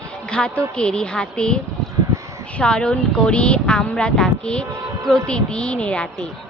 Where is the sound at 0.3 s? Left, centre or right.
Centre.